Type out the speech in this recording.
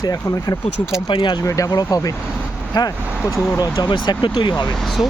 এখন এখানে প্রচুর কোম্পানি আসবে, ডেভেলপ হবে, হ্যাঁ, প্রচুর জবের সেক্টর তৈরি হবে। সো